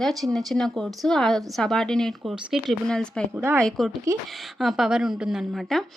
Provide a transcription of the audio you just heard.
చిన్న చిన్న కోర్ట్స్, ఆ సబార్డినేట్ కోర్ట్స్కి, ట్రిబ్యునల్స్పై కూడా హైకోర్టుకి పవర్ ఉంటుందన్నమాట.